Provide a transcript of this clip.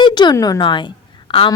জন্য নয়।